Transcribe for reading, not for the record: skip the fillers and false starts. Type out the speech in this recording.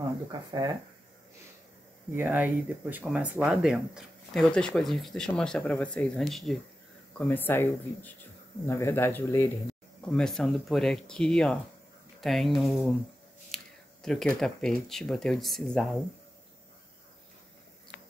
Do café. E aí depois começo lá dentro. Tem outras coisinhas que deixa eu mostrar pra vocês antes de começar aí o vídeo. Na verdade, o lerê. Começando por aqui, ó. Troquei o tapete, botei o de sisal.